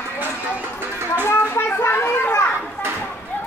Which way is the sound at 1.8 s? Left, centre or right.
Left.